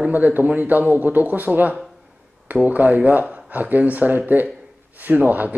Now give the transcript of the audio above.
りまで共にいたもうことこそが、教会が派遣されて主の派遣。